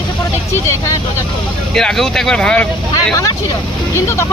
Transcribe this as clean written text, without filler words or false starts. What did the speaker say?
এসে পরে দেখছি যে এখানে ডোজার চলছে। এর আগেও তো একবার ভাঙার। হ্যাঁ, ভাঙা ছিল, কিন্তু তখন।